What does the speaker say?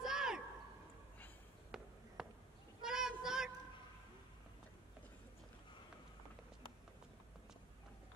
Sir! Salam, sir!